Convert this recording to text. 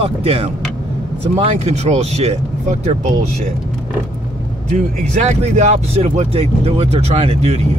Fuck them. It's a mind control shit. Fuck their bullshit. Do exactly the opposite of what they're trying to do to you.